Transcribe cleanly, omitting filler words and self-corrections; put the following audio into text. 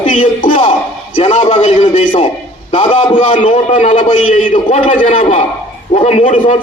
అతి ఎక్కువ జనాభా కలిగిన దేశం. దాదాపుగా 145 కోట్ల జనాభా. ఒక 3 సంవత్సరాలు.